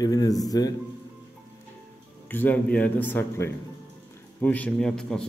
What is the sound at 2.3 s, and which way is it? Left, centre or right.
A man's voice, centre.